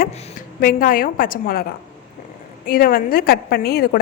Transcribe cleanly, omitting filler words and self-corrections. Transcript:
வெங்காயம், பச்சை மிளகா இதை வந்து கட் பண்ணி இது கூட.